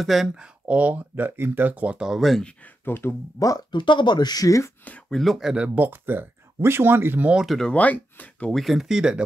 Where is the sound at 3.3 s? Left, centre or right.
Left.